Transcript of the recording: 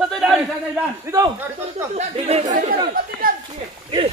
Dito! Dito!